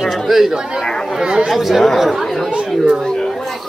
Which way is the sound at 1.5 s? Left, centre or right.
Centre.